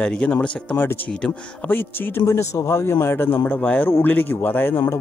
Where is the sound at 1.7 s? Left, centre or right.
Left.